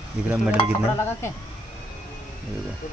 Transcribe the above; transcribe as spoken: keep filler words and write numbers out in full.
दिख रहा है मेटल कितना है, ये देखो।